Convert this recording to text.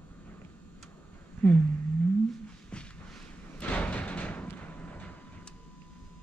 ふん。